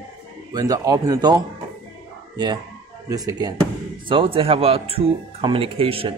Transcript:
When they open the door, yeah, loose again. So they have a two communication.